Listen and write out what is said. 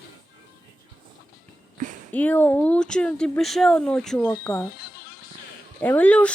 І улучшуємо тобі ще одного чувака. Evolution.